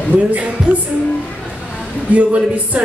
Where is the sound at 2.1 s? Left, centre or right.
Right.